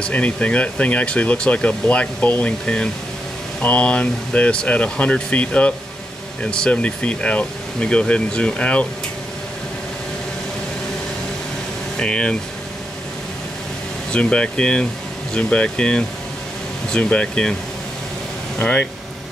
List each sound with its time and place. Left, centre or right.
0.0 s speech: centre
12.0 s speech: centre
14.1 s speech: centre
18.6 s speech: centre